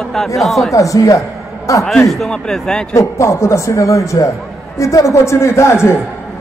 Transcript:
E na fantasia aqui no palco da Cinelândia. E dando continuidade.